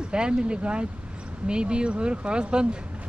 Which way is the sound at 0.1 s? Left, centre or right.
Right.